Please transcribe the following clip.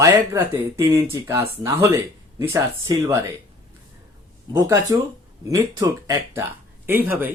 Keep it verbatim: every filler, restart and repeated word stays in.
ভায়াগ্রাতে তিন ইঞ্চি কাজ না হলে নিশার সিলভারে। বোকাচু মিথ্যুক একটা। এইভাবেই।